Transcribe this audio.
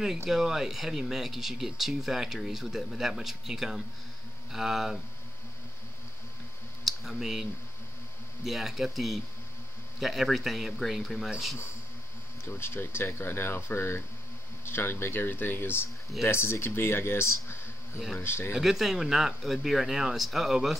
gonna go like heavy mech, you should get 2 factories with that much income. I mean, yeah, got everything upgrading pretty much. Going straight tech right now for trying to make everything as best as it can be, I guess. I understand. A good thing would be right now is, both.